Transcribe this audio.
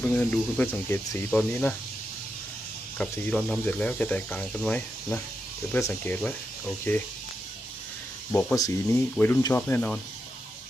เพื่อนๆดูเพื่อนๆสังเกตสีตอนนี้นะ กับสีตอนทำเสร็จแล้วจะแตกต่างกันไหมนะเพื่อนๆสังเกตไว้โอเค บอกว่าสีนี้วัยรุ่นชอบแน่นอน